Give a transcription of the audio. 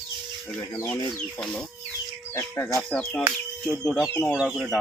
এই দেখেন অনেক ঝোপালো, একটা গাছে আপনার 14টা 15টা করে ডাল।